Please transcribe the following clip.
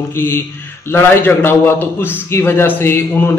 उनकी लड़ाई झगड़ा हुआ तो उसकी वजह से उन्होंने।